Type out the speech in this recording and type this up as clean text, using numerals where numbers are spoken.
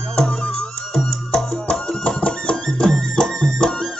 (no speech)